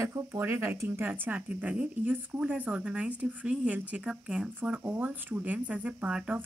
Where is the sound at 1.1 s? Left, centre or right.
Right.